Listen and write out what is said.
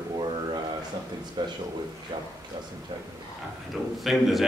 Or something special with calcium titanate? I don't think there's